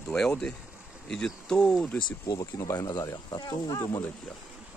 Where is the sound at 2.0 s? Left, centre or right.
Left.